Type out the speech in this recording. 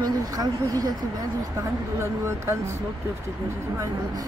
Wenn sie nicht krankenversichert sind, werden sie nicht behandelt oder nur ganz notdürftig. Verstehst du, ich meine?